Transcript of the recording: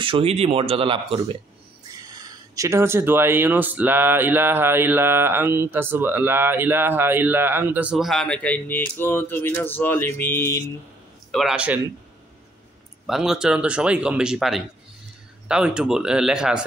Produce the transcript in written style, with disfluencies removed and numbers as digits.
শহীদি মর্যাদা লাভ করবে। সেটা হচ্ছে দোয়া ইউনুস, লা ইলাহা ইল্লা আনতা লা ইলাহা ইল্লা আনতা সুবহানাকা ইন্নী কুনতু মিনাজ জালিমিন। এবার আসেন, বাংলা উচ্চারণ তো সবাই কম বেশি পারে, তাও একটু লেখা আছে।